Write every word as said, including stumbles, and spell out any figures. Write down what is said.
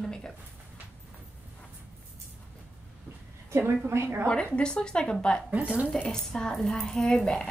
The makeup. Okay, let me put my hair up. What if this looks like a butt? Donde está la hairband?